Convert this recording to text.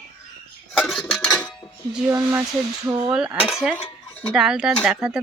জিওল মাছের ঝোল আছে, ডালটা দেখাতে।